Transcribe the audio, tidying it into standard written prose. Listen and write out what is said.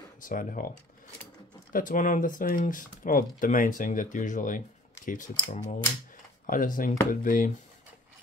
inside the hole. That's one of the things, well, the main thing that usually keeps it from moving. Other thing could be